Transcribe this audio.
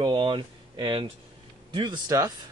Go on and do the stuff.